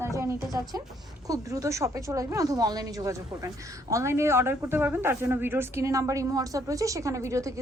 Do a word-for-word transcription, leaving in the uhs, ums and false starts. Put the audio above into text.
যারা নিতে চাচ্ছেন, খুব দ্রুত শপে চলে আসবেন অথবা অনলাইনে যোগাযোগ করবেন। অনলাইনে অর্ডার করতে পারবেন, তার জন্য ভিডিওর স্ক্রিনে নাম্বার, ইমো, হোয়াটসঅ্যাপ রয়েছে, সেখানে ভিডিও থেকে।